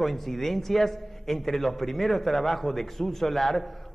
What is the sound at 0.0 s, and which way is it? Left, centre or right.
A man's voice, centre.